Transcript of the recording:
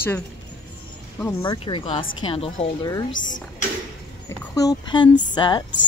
Of little mercury glass candle holders, a quill pen set.